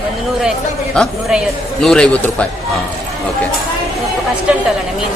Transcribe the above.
ಒಂದು 150. ಹಾಂ? 150. 150 ರೂಪಾಯಿ. ಹಾಂ, ಓಕೆ. ಸ್ವಲ್ಪ ಕಷ್ಟ ಉಂಟಲ್ಲ ಮೀನು.